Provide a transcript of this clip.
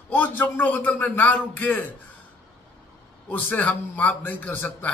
उस जुगनू होटल में ना रुके, उससे हम माफ नहीं कर सकता।